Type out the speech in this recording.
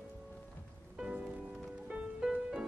(no speech)